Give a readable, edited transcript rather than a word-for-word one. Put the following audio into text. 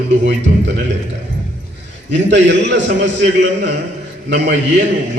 ದುಡ್ಡು ಹೋಯಿತು ಅಂತಾನೆ ಲೆಕ್ಕ. ಇಂಥ ಎಲ್ಲ ಸಮಸ್ಯೆಗಳನ್ನು ನಮ್ಮ ಏನು.